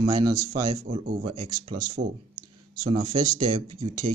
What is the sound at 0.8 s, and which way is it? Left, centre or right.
Speech, right.